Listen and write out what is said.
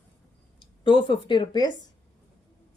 250 rupees.